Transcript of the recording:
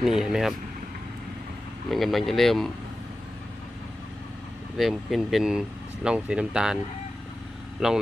นี่เห็นไหมครับ มันกำลังจะเริ่มขึ้นเป็นร่องสีน้ำตาล ร่อง